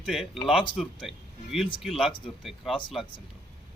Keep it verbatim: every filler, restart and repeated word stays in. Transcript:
అయితే లాక్స్ దొరుకుతాయి, వీల్స్కి లాక్స్ దొరుకుతాయి, క్రాస్ లాక్స్ అంటారు.